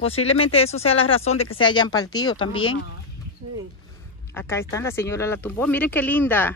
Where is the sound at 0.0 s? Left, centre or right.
Centre.